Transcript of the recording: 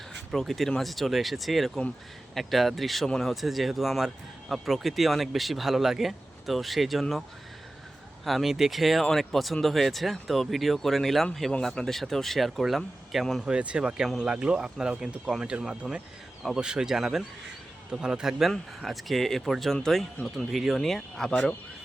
প্রকৃতির মাঝে চলে এসেছি, এরকম একটা দৃশ্য মনে হচ্ছে। যেহেতু আমার প্রকৃতি অনেক বেশি ভালো লাগে, তো সেই জন্য আমি দেখে অনেক পছন্দ হয়েছে, তো ভিডিও করে নিলাম এবং আপনাদের সাথেও শেয়ার করলাম। কেমন হয়েছে বা কেমন লাগলো আপনারাও কিন্তু কমেন্টের মাধ্যমে অবশ্যই জানাবেন। তো ভালো থাকবেন, আজকে এ পর্যন্তই। নতুন ভিডিও নিয়ে আবারও।